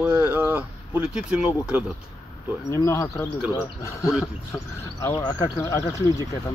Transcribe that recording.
Политици много крадат. То е. Немного крадут, Крадат. Да. Политици. А как люди к этому?